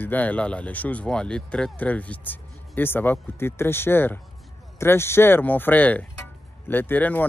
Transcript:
Est là, les choses vont aller très très vite. Et ça va coûter très cher. Très cher, mon frère. Les terrains, nous, on